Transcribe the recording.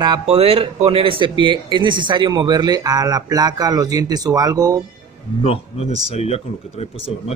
Para poder poner este pie, ¿es necesario moverle a la placa, los dientes o algo? No, no es necesario, ya con lo que trae puesto la máquina.